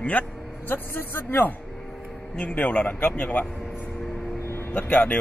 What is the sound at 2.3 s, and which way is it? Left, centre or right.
A man's voice, left.